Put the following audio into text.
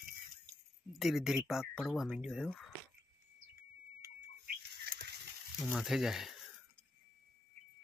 ધીરે ધીરે પાક પડવા માંડ્યો છે, હમણાં થઈ જાય.